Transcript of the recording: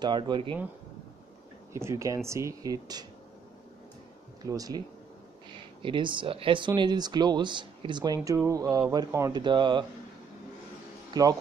Start working. If you can see it closely, it is as soon as it is closed, it is going to work onto the clock.